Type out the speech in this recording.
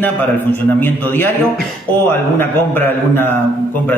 Para el funcionamiento diario o alguna compra.